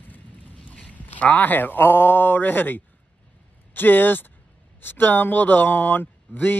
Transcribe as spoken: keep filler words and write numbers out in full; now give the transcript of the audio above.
I have already just stumbled on the